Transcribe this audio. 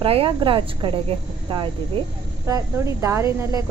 ಪ್ರಯಾಗ್ರಾಜ್ ಕಡೆಗೆ ಹೋಗ್ತಾ ಇದ್ದೀವಿ. ನೋಡಿ, ದಾರಿನಲ್ಲೇ.